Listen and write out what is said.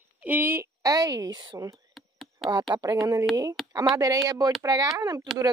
E é isso. Ó, já tá pregando ali. A madeira aí é boa de pregar, não é muito dura.